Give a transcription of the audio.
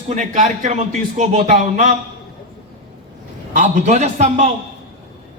చేసుకునే కార్యక్రమం తీసుకోబోతా ఉన్నాం. ఆ ధ్వజస్తంభం.